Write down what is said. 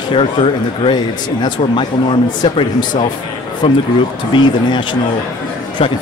Character and the grades, and that's where Michael Norman separated himself from the group to be the national track and